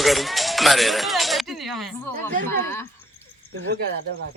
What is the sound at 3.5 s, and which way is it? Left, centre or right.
Speech, right.